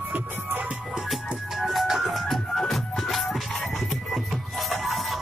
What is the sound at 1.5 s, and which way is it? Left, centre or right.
Music, centre.